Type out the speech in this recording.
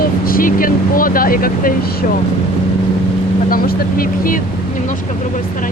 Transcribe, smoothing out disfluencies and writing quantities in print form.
Chicken, Пода и как-то еще. Потому что Пхипхи немножко в другой стороне.